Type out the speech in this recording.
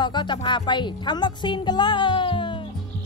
เราก็จะพาไปทำวัคซีนกันเลย